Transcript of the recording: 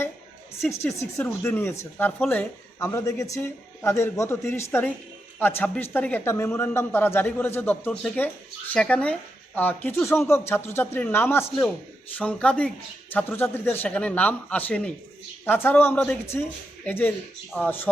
66-এর ঊর্ধ্বে নিয়েছে। তার ফলে আমরা দেখেছি তাদের গত 30 তারিখ আর 26 তারিখ একটা মেমোরেন্ডাম তারা জারি করেছে দপ্তর থেকে। সেখানে কিছু সংখ্যক ছাত্রছাত্রীর নাম আসলেও সংখ্যাধিক ছাত্রছাত্রীদের সেখানে নাম আসেনি। তাছাড়াও আমরা দেখেছি এই যে।